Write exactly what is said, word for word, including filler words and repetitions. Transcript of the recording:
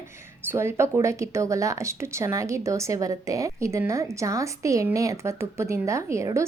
ಸ್ವಲ್ಪ ಕೂಡ ಕಿತ್ತೋಗಲ್ಲ, ಅಷ್ಟು ಚೆನ್ನಾಗಿ ದೋಸೆ ಬರುತ್ತೆ. ಇದನ್ನು ಜಾಸ್ತಿ ಎಣ್ಣೆ ಅಥವಾ ತುಪ್ಪದಿಂದ ಎರಡೂ.